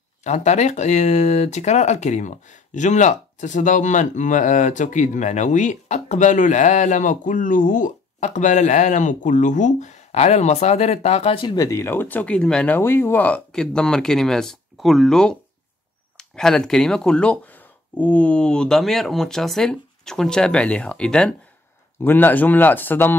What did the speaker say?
عن طريق تكرار الكلمة. جملة تتضمن توكيد معنوي: أقبل العالم كله على المصادر الطاقة البديلة. والتوكيد المعنوي هو كيتضمن كلمات كله، بحال هاد الكلمة كله وضمير متصل تكون تابع لها. إذن قلنا جملة تتضمن.